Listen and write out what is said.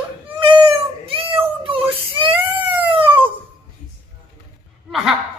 Meu Deus do céu! Mas